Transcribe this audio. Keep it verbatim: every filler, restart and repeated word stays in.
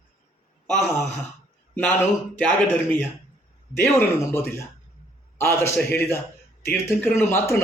ಆಹಾ ಆಹಾ, ನಾನು ತ್ಯಾಗಧರ್ಮೀಯ, ದೇವರನ್ನು ನಂಬೋದಿಲ್ಲ. ಆದರ್ಶ ಹೇಳಿದ ತೀರ್ಥಂಕರನ್ನು ಮಾತ್ರ.